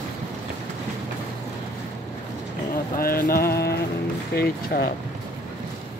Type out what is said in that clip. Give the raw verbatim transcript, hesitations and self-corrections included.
Kuha tayo ng ketchup.